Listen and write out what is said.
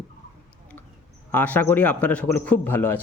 আশা করি আপনারা সকলে খুব ভালো আছেন।